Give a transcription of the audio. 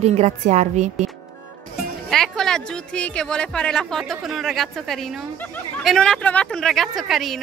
Ringraziarvi. Eccola Giuti che vuole fare la foto con un ragazzo carino e non ha trovato un ragazzo carino.